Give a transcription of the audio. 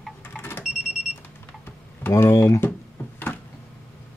1 ohm.